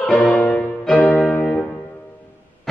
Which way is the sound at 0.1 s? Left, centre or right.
Left.